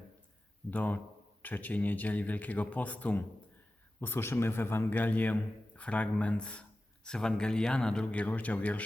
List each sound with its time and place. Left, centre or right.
0.7 s speech: left